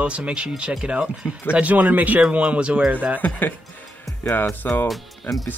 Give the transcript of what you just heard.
So make sure you check it out. So I just wanted to make sure everyone was aware of that. Yeah, so NPC.